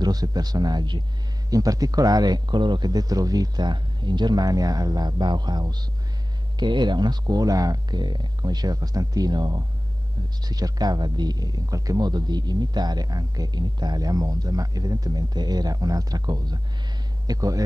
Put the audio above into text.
Grossi personaggi, in particolare coloro che dettero vita in Germania alla Bauhaus, che era una scuola che, come diceva Costantino, si cercava in qualche modo di imitare anche in Italia, a Monza, ma evidentemente era un'altra cosa. Ecco,